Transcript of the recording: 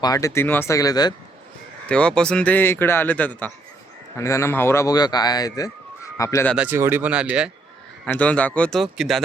पहाटे 3 वाजता गेले आहेत, तेव्हापासून ते इकडे आले आहेत आता. आणि त्यांना म्हावरा बघूया काय आहे ते. आपल्या दादाची होडी पण आली आहे आणि तुम्हाला दाखवतो की दादा.